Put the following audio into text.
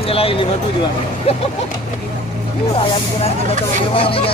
Lagi 57, Bang. Iya, yang nanti bagaimana ini?